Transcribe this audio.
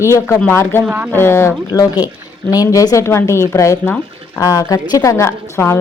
ఈ యొక్క మార్గం లోకి నేను చేసేటువంటి ఈ ప్రయత్నం ఖచ్చితంగా స్వామి.